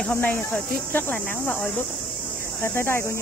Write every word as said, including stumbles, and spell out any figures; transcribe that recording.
Hôm nay thời tiết rất là nắng và oi bức. Và tới đây coi như.